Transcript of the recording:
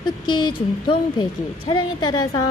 흡기, 중통, 배기 차량에 따라서.